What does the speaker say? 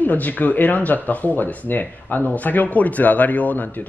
の軸選んじゃった方がですね、作業効率が上がるよなんていう。